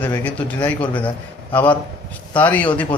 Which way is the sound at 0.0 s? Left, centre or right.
Centre.